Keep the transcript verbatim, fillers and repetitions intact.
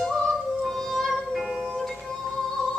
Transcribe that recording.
Someone who'd know.